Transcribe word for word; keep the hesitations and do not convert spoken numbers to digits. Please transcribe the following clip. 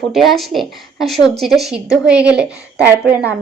ফুটে আসলে আর সবজিটা সিদ্ধ হয়ে গেলে তারপরে নামিয়ে।